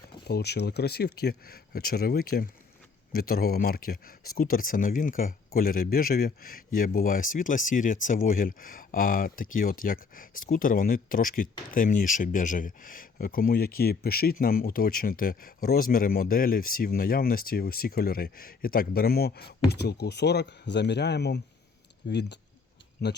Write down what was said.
Получили кросівки, черевики від торгової марки Скутер, це новинка, кольори бежеві, є, буває світло-сірі, це вогель, а такі от як Скутер, вони трошки темніші бежеві. Кому які, пишіть нам, уточнити розміри, моделі, всі в наявності, усі кольори. І так, беремо устілку 40, заміряємо від